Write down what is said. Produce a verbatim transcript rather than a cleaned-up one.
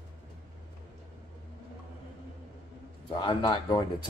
So I'm not going to